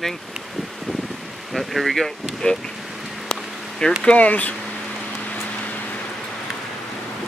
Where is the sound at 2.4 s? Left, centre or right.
Left.